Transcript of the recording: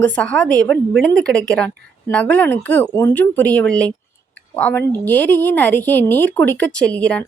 அங்கு சகாதேவன் விழுந்து கிடக்கிறான். நகுலனுக்கு ஒன்றும் புரியவில்லை. அவன் ஏரியின் அருகே நீர் குடிக்கச் செல்கிறான்.